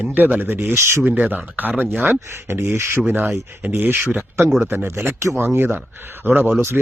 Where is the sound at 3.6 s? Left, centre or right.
Right.